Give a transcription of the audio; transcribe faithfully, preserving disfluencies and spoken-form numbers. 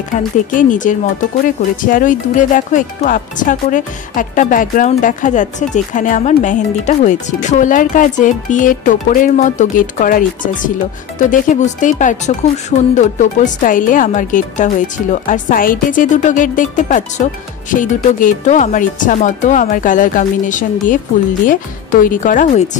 এখান থেকে নিজের মতো করে করেছি। আর ওই দূরে দেখো একটু আবছা করে একটা ব্যাকগ্রাউন্ড দেখা যাচ্ছে, যেখানে আমার মেহেন্দিটা হয়েছিল। শোলার কাজে বিয়ের টোপরের মতো গেট করার ইচ্ছা ছিল, তো দেখে বুঝতেই পারছো খুব সুন্দর টোপর স্টাইলে আমার গেটটা হয়েছিল। আর সাইডে যে দুটো গেট দেখতে পাচ্ছ, সেই দুটো গেটও আমার ইচ্ছা মতো আমার কালার কম্বিনেশন দিয়ে ফুল দিয়ে তৈরি করা হয়েছে।